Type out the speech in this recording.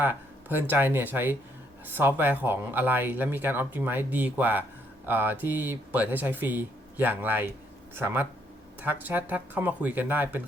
เพลินใจเนี่ยใช้ซอฟต์แวร์ของอะไร และมีการ Optimize ดีกว่าที่เปิดให้ใช้ฟรีอย่างไร สามารถทักแชททักเข้ามาคุยกันได้เป็น